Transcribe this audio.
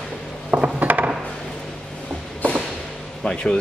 Make sure